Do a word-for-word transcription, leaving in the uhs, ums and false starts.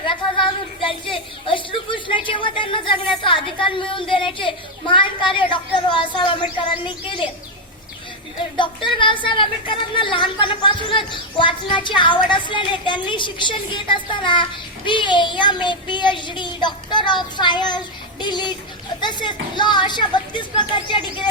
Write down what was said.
व्यथा जाणून त्यांचे अश्रू पुसण्याचे व त्यांना जगण्याचा अधिकार मिळवून देण्याचे महान कार्य डॉक्टर बाबासाहेब आंबेडकरांनी केले. डॉक्टर बाबासाहेब आंबेडकरांना लहानपणापासूनच वाचनाची आवड असल्याने त्यांनी शिक्षण घेत असताना B A, M A, P H D, Doctor of Science, D Litt तसेच लॉ अशा बत्तीस प्रकारच्या डिग्री.